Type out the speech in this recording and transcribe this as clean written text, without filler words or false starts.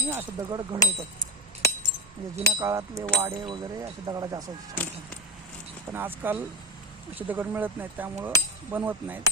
असं दगड घडवतात. म्हणजे जुन्या काळातले वाडे वगैरे असे दगडाचे असायचे छान छान, पण आजकाल असे दगड मिळत नाहीत, त्यामुळं बनवत नाहीत.